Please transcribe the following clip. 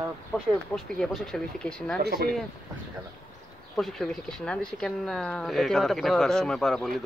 Πώς πήγε, πώς εξελίχθηκε η συνάντηση, πώς εξελίχθηκε η συνάντηση και αν τα αιτήματα Καταρχήν ευχαριστούμε πάρα πολύ.